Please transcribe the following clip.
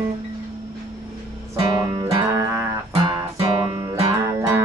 Son la fa son la la.